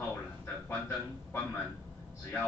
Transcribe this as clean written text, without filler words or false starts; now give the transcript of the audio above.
后懒得关灯关门，只要。